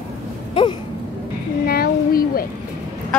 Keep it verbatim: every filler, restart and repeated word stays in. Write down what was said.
Now we wait.